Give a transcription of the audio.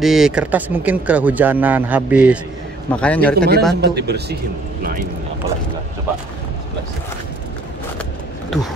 Di kertas mungkin kehujanan habis. Makanya nyoretnya di batu. Sempat dibersihin. Nah ini apalagi lah. Coba sebelah sini. Tuh.